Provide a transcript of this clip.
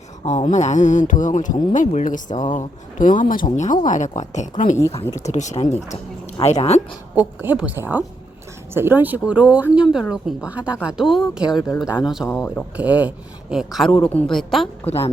엄마, 나는 도형을 정말 모르겠어. 도형 한번 정리하고 가야 될 것 같아. 그러면 이 강의를 들으시라는 얘기죠. 아이랑 꼭 해보세요. 그래서 이런 식으로 학년별로 공부하다가도 계열별로 나눠서 이렇게 가로로 공부했다. 그 다음에.